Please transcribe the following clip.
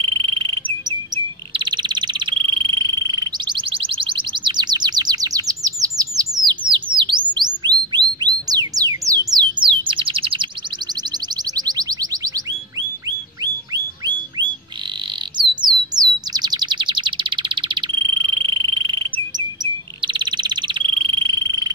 (no speech)